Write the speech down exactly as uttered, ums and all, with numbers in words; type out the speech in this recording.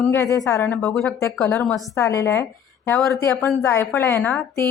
घ्यायचे सारण. बघू शकते कलर मस्त आलेला आहे. ह्यावरती आपण जायफळ आहे ना ती.